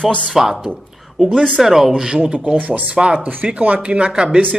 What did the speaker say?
Fosfato. O glicerol junto com o fosfato ficam aqui na cabeça.